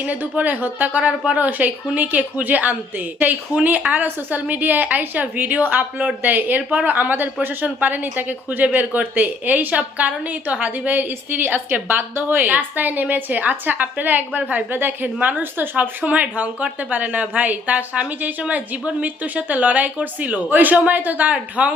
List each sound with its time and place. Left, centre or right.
0.0 s a woman's voice: right
1.5 s speech: right
6.6 s a woman's voice: right
6.8 s speech: right
12.5 s a woman's voice: right